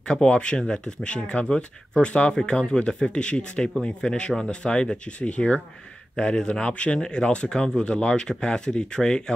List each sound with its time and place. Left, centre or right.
0.1 s speech: centre